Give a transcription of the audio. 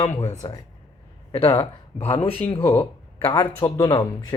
হয়ে যায়। এটা ভানুসিংহ কার ছদ্মনাম?